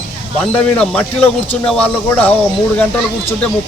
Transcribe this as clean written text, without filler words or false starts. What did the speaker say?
బండ మీద మట్టిలో కూర్చునే వాళ్ళు కూడా 3 గంటలు కూర్చుంటే.